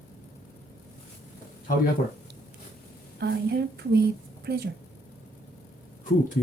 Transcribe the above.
How do you help her? I help with pleasure. Who do you